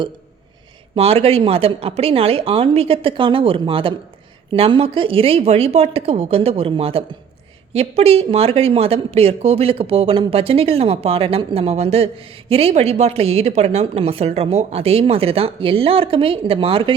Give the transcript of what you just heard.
மார்கழி மாதம் அப்படின்னாலே ஆன்மீகத்துக்கான ஒரு மாதம், நமக்கு இறை வழிபாட்டுக்கு உகந்த ஒரு மாதம். எப்படி மார்கழி மாதம் இப்படி ஒரு கோவிலுக்கு போகணும், பஜனைகள் நம்ம பாடணும், நம்ம இறை வழிபாட்டில் ஈடுபடணும் நம்ம சொல்கிறோமோ, அதே மாதிரி தான் எல்லாருக்குமே இந்த மார்கழி.